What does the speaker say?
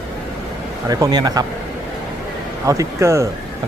อะไรพวกนี้นะครับ Outrigger.